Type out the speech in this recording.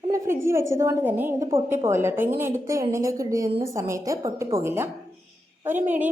നമ്മൾ ഫ്രിഡ്ജിൽ വെച്ചത് കൊണ്ട് തന്നെ ഇത് പൊട്ടിപ്പോകില്ല കേട്ടോ. ഇങ്ങനെ എടുത്ത് എണ്ണയിലേക്ക് ഇടുന്ന സമയത്ത് പൊട്ടിപ്പോകില്ല. ഒരു മീഡിയം